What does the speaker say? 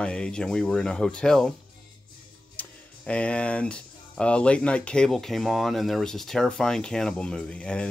Age, and we were in a hotel, and late night cable came on, and there was this terrifying cannibal movie, and